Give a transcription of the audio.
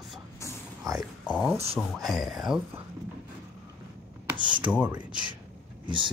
I also have storage. You see.